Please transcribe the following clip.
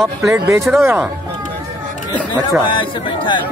आप प्लेट बेच रहे हो यहाँ? अच्छा। ऐसे बैठा है।